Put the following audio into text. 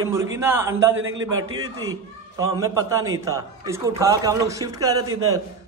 ये मुर्गी ना अंडा देने के लिए बैठी हुई थी, तो हमें पता नहीं था। इसको उठा के हम लोग शिफ्ट कर रहे थे इधर।